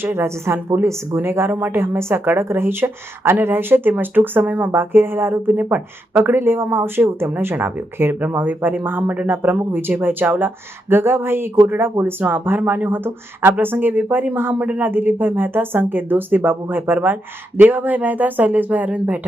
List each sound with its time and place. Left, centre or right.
0.0 s a woman's voice: right
2.2 s speech: right
3.4 s speech: right
4.7 s speech: right
5.7 s speech: right
6.3 s speech: right
7.5 s speech: right
8.2 s speech: right
9.0 s speech: right
10.0 s speech: right
12.2 s speech: right
13.7 s speech: right